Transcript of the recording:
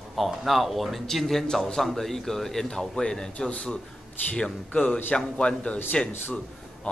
哦，那我们今天早上的一个研讨会呢，就是请各相关的县市。